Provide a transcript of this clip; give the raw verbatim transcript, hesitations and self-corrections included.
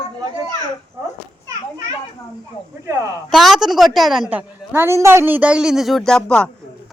తాతను కొట్టాడంట. నన్ను ఇందాక నీకు తగిలింది చూడు దెబ్బ.